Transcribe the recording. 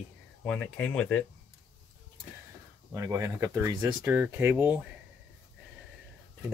One that came with it. I'm going to go ahead and hook up the resistor cable to